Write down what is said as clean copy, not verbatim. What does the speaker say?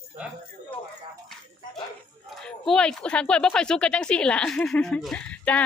กล้วย ถ้ากล้วยบ่ค่อยสุกก็จั่งซี้ล่ะ จ้า